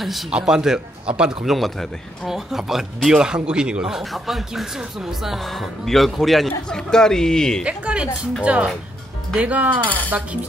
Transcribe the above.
아빠한테 검정 맡아야 돼. 아빠가 real 한국인이거든. 아빠는 김치 없으면 못 사는. Real Korean이 색깔이. 색깔이 진짜. 내가 나 김치.